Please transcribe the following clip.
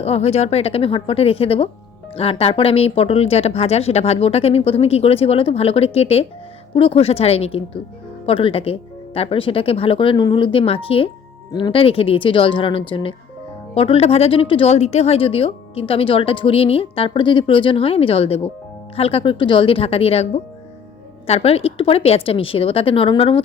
হয়ে যাওয়ার পর এটাকে আমি হটপটে রেখে দেবো। আর তারপরে আমি এই পটল যেটা ভাজার সেটা ভাজবো। ওটাকে আমি প্রথমে কী করেছি বলো তো, ভালো করে কেটে পুরো খোসা ছাড়াইনি কিন্তু পটলটাকে, তারপরে সেটাকে ভালো করে নুন হলুদ দিয়ে মাখিয়ে ওটা রেখে দিয়েছি জল ঝরানোর জন্যে। পটলটা ভাজার জন্য একটু জল দিতে হয় যদিও, কিন্তু আমি জলটা ঝরিয়ে নিয়ে তারপরে যদি প্রয়োজন হয় আমি জল দেবো। হালকা করে একটু জল দিয়ে ঢাকা দিয়ে রাখবো। তারপরে একটু পরে পেঁয়াজটা মিশিয়ে দেবো, তাতে নরম নরমও।